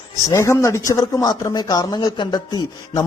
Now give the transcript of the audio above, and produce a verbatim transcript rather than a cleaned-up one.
സ്നേഹം നടിച്ചവർക്ക് മാത്രമേ കാരണങ്ങൾ കണ്ടെത്തി.